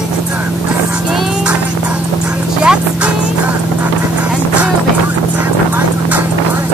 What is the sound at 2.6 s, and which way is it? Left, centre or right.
Music, centre.